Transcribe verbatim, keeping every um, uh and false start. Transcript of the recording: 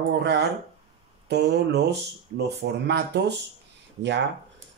Borrar todos los, los formatos, ¿ya?